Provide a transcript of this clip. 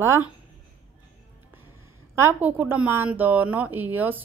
Allah qaabkuu ku dhammaan doono iyo.